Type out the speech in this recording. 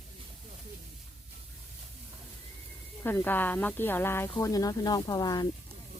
เพิ่นก็มาเกี่ยวหลายคนอยู่เนาะพี่น้องเพราะว่า